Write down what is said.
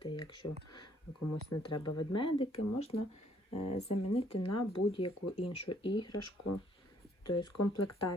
Якщо комусь не треба ведмедики, можна замінити на будь-яку іншу іграшку. Тобто комплектація.